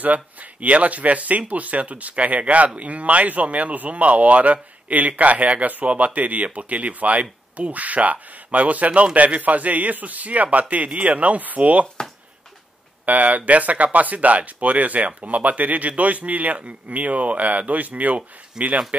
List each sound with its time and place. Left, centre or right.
0.0 s speech: right
13.0 s speech: right